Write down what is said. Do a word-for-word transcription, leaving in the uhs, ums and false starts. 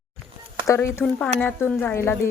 तर इथून पाण्यातून जायला.